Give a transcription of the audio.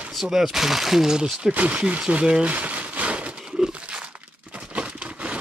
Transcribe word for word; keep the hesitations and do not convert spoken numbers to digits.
So that's pretty cool. The sticker sheets are there.